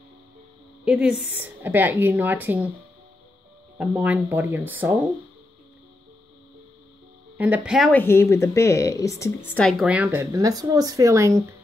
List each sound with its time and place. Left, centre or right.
0.8 s a woman's voice: centre
3.7 s a woman's voice: centre
7.3 s speech: centre